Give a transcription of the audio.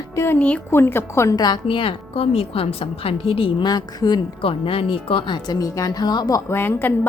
เดือนนี้คุณกับคนรักเนี่ยก็มีความสัมพันธ์ที่ดีมากขึ้น ก่อนหน้านี้ก็อาจจะมีการทะเลาะเบาะแว้งกัน